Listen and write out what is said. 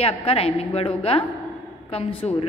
आपका rhyming word होगा कमज़ोर।